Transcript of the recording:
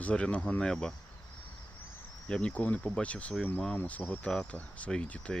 Зоряного неба. Я б ніколи не побачив свою маму, свого тата, своїх дітей.